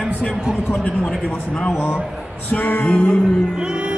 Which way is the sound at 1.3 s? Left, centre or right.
Centre.